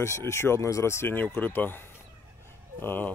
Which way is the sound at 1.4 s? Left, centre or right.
Left.